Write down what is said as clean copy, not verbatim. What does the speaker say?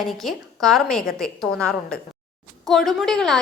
തനിക്ക് കാർമേഘത്തെ തോന്നാറുണ്ട്. കൊടുമുടികളായി.